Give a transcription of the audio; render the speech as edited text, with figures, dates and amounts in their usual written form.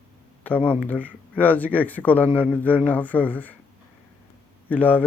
Tamamdır. Birazcık eksik olanların üzerine hafif hafif ilave.